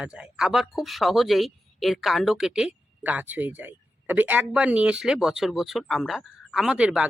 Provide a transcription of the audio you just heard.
যায়। আবার খুব সহজেই এর কাণ্ড কেটে গাছ হয়ে যায়। তবে একবার নিয়ে আসলে বছর বছর আমরা আমাদের বাগান।